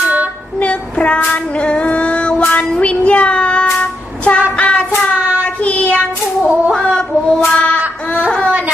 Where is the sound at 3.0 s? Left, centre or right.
Centre.